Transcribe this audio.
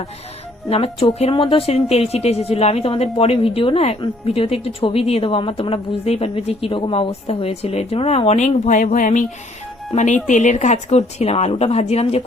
আমার চোখের মধ্যেও সেদিন তেল ছিটে এসেছিলো। আমি তোমাদের পরে ভিডিওতে একটু ছবি দিয়ে দেবো আমার, তোমরা বুঝতেই পারবে যে কীরকম অবস্থা হয়েছিল। এর জন্য না অনেক ভয়ে ভয়ে আমি মানে এই তেলের কাজ করছিলাম। আলুটা ভাজছিলাম যে।